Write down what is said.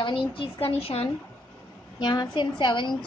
7 inches का निशान, यहाँ से हम 7 इंच।